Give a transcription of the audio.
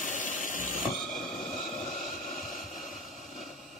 (no speech)